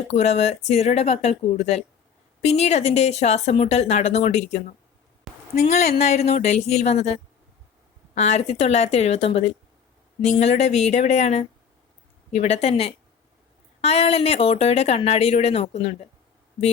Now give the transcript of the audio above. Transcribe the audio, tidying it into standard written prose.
കുറവ്, ചിലരുടെ പക്കൽ കൂടുതൽ. പിന്നീട് അതിന്റെ ശ്വാസംമുട്ടൽ നടന്നുകൊണ്ടിരിക്കുന്നു. നിങ്ങൾ എന്നായിരുന്നു ഡൽഹിയിൽ വന്നത്? 1979-ൽ. നിങ്ങളുടെ വീടെവിടെയാണ്? ഇവിടെ തന്നെ. അയാൾ എന്നെ ഓട്ടോയുടെ കണ്ണാടിയിലൂടെ നോക്കുന്നുണ്ട്.